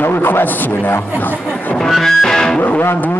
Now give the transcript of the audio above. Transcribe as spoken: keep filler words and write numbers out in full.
No requests here now. We're, we're on.